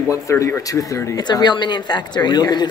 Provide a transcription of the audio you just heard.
1:30 or 2:30. It's a real minyan factory. Real minyan.